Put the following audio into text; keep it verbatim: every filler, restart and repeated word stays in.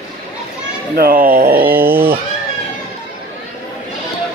No.